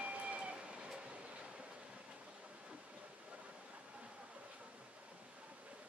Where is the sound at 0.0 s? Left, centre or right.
Right.